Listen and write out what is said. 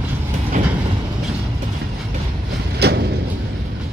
(no speech)